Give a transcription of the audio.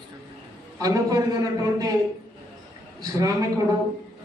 అలుపెరిగినటువంటి శ్రామికుడు.